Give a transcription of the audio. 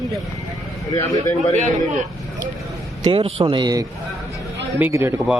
1301 B grade કપાસ.